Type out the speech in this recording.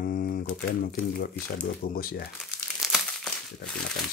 Gopean mungkin bisa dua bungkus ya. Kita gunakan.